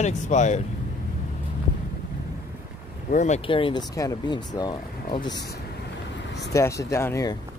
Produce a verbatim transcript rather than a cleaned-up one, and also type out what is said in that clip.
Unexpired. Where am I carrying this can of beans though? I'll just stash it down here.